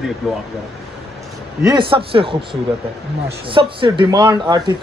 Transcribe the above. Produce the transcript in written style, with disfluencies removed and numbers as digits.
देख लो आप जरा, ये सबसे खूबसूरत है, सबसे डिमांड आर्टिकल।